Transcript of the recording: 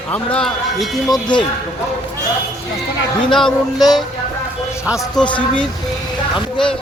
আমরা ইতিমধ্যেই বিনামূল্যে স্বাস্থ্য শিবির আমাকে।